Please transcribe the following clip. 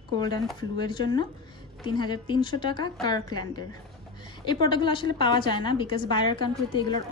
Cold and ফ্লুয়ের জন্য 3300 টাকা, কার্কল্যান্ডের। এই প্রোডাক্টগুলো আসলে পাওয়া যায় না, because বাইরের কান্ট্রিতে এগুলোর